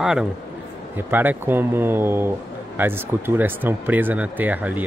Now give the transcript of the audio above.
Repara como as esculturas estão presas na terra ali,